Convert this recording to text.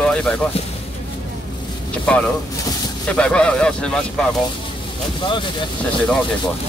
100块，100了，100块还有要吃吗？100块。谢谢，都可以过。